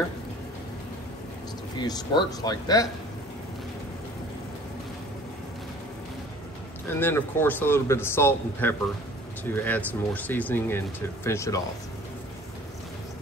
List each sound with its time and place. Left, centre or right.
1.8 s a man's voice: centre
6.9 s a man's voice: centre